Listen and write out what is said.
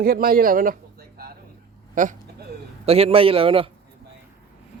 เฮ็ดใหม่อยู่แล้วแม่นเนาะ ฮะ ต้องเฮ็ดใหม่อยู่แล้วแม่นเนาะ